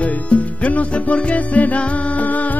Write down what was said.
Yo no sé por qué será.